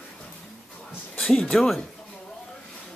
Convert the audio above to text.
What are you doing?